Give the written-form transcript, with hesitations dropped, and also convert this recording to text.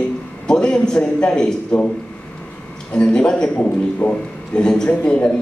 Poder enfrentar esto en el debate público, desde el frente de la